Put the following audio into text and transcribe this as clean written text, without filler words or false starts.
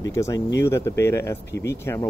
Because I knew that the BetaFPV camera